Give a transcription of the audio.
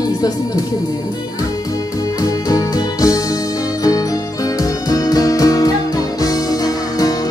있었으면 좋겠네요.